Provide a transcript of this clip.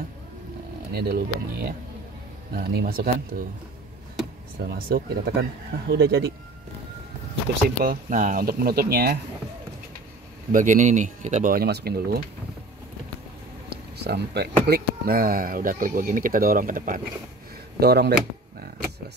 Nah, ini ada lubangnya ya. Nah, ini masukkan tuh. Setelah masuk kita tekan. Nah, udah jadi. Cukup simple. Nah, untuk menutupnya bagian ini nih, kita bawahnya masukin dulu sampai klik. Nah, udah klik begini kita dorong ke depan. Dorong deh. Nah, selesai.